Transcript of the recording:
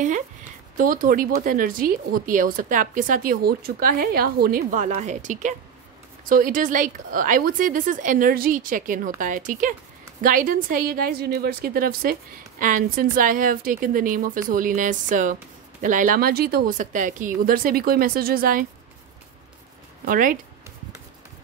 हैं तो थोड़ी बहुत एनर्जी होती है। हो सकता है आपके साथ ये हो चुका है या होने वाला है, ठीक है। So it is like I would say this is energy check in होता है, ठीक है। गाइडेंस है ये गाइस यूनिवर्स की तरफ से। And since I have taken the name of his holiness Dalai Lama ji, तो हो सकता है कि उधर से भी कोई मैसेजेस आए। ऑलराइट।